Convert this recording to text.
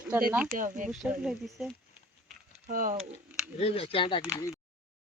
না দিতে হবে। বুস্টার দিছে। হ্যাঁ।